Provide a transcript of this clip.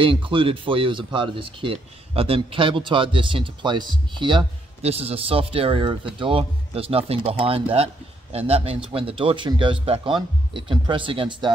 Included for you as a part of this kit. I then cable tied this into place here. This is a soft area of the door. There's nothing behind that. And that means when the door trim goes back on, it can press against that.